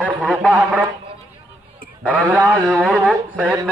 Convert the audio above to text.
रूपा हेम्ब्रम, रविराज मुर्मू शहीद।